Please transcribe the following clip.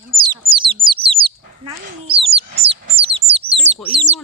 Peb qhuav ib muaj.